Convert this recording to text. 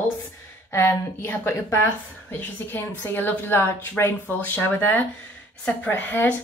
You have got your bath, which as you can see, a lovely large rainfall shower there, separate head.